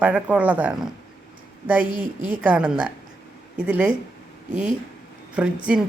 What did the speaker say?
പഴക്കമുള്ളതാണ്. ഇതാ ഈ കാണുന്ന ഇതിൽ ഈ ഫ്രിഡ്ജിന്റെ.